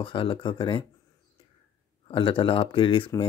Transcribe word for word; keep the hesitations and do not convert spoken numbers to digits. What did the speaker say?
ख्याल रखा करें। अल्लाह ताला आपके रिज़्क़ में।